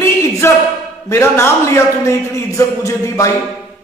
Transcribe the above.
इज्जत, मेरा नाम लिया तूने, इतनी इज्जत मुझे दी भाई।